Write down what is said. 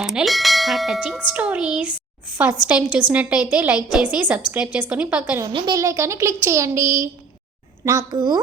Channel heart touching stories. First time చూసినట్టయితే like చేసి subscribe చేసుకొని పక్కన ఉన్న బెల్ ఐకాన్ని క్లిక్ చేయండి. నాకు.